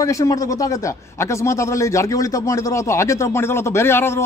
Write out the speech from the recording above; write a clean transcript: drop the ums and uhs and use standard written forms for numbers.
ಮಾಡಿದ್ರೆ ಗೊತ್ತಾಗುತ್ತೆ. ಅಕಸ್ಮಾತ್ ಅದರಲ್ಲಿ ಜಾರಕಿಹೊಳಿ ತಪ್ಪು ಮಾಡಿದ್ರು ಅಥವಾ ಹಾಗೆ ತಪ್ಪು ಮಾಡಿದ್ರು ಅಥವಾ ಬೇರೆ ಯಾರಾದರೂ.